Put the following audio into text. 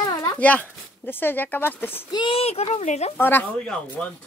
Ya, ya acabaste. Sí, con. Ahora. I only got one.